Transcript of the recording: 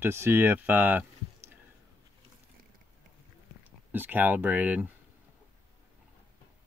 To see if it's calibrated.